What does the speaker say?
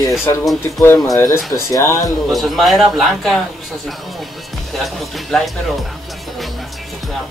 ¿Es algún tipo de madera especial? Pues es madera blanca, pues así como, será como triplay, pero o sea,